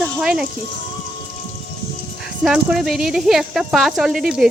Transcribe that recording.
হয় নাকি? স্নান করে বেরিয়ে দেখি একটা 5 অলরেডি।